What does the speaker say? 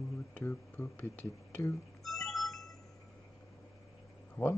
I